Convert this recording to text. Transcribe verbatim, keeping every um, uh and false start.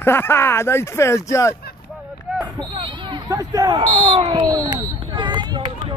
Nice pass, John. Touchdown!